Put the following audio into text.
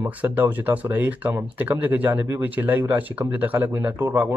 مقصد دا و چې تاسو رايښ کم چې کوم ځای کې جانبي وي چې لایو راشي، کوم ځای د خلک وي نه ټول راغونډ.